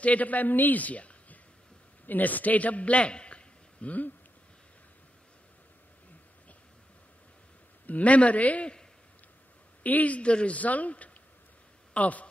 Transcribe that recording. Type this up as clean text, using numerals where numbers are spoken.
State of amnesia, in a state of blank. Memory is the result of